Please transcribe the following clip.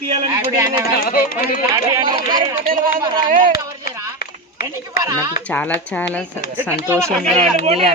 నాకు చాలా చాలా సంతోషంగా ఉంది.